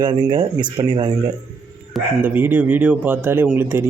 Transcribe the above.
Miss பண்ணிடாதீங்க. இந்த video பார்த்தாலே உங்களுக்கு தெரியும்.